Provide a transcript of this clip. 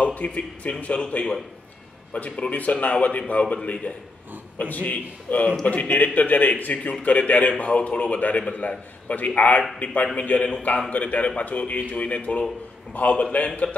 ભાવથી ફિલ્મ શરૂ થઈ હોય, પછી પ્રોડ્યુસરના આવવાથી ભાવ બદલાઈ જાય, પછી ડિરેક્ટર જ્યારે એક્ઝિક્યુટ કરે ત્યારે ભાવ થોડો વધારે બદલાય, પછી આર્ટ ડિપાર્ટમેન્ટ જ્યારે એનું કામ કરે ત્યારે પાછો એ જોઈને થોડો ભાવ બદલાય, એમ કરતા.